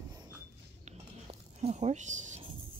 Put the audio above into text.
A horse.